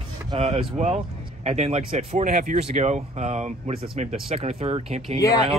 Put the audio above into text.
As well. And then, like I said, 4.5 years ago, what is this, maybe the second or third Camp King around?